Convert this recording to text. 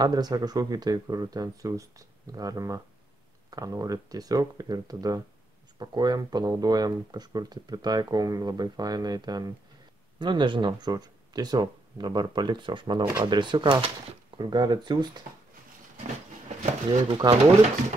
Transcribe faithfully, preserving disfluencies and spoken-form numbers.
Adresą kažkokį tai, kur ten siųst galima, ką norit tiesiog, ir tada išpakuojam, panaudojam, kažkur tai pritaikom labai fainai ten. Nu, nežinau, žodžiu. Tiesiog dabar paliksiu, aš manau, adresiuką, kur galit siųst, jeigu ką norit.